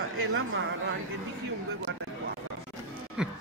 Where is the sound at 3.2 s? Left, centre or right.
Centre.